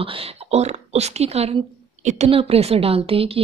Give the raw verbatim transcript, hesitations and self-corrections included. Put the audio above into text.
और उसके कारण इतना प्रेशर डालते हैं कि।